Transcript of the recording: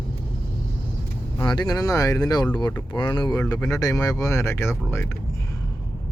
ആദ്യം ഇങ്ങനെ ഒന്നും ആയിരുന്നില്ല ഓൾഡ് പോർട്ട്. ഇപ്പോഴാണ് വേൾഡ് കപ്പിന്റെ ടൈം ആയപ്പോൾ നേരാക്കിയത് ഫുള്ളായിട്ട്.